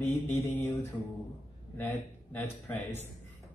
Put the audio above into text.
Leading you to that place.